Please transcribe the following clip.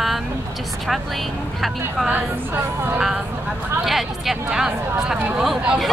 Just traveling, having fun, yeah, just getting down, just having a ball.